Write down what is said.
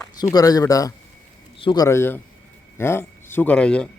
શું કરે છે બેટા? શું કરે છે? હે, શું કરે છે?